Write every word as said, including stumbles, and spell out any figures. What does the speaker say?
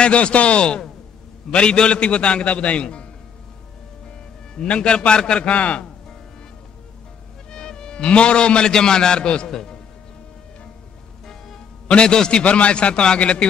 दोस्तो वरी ॿियो लतीफ़ो तव्हांखे था ॿुधायूं। नंगर पारकर खां मोरो मल जमादार दोस्त, उन दोस्ती फरमाइश सां तव्हांखे लतीफ़ो।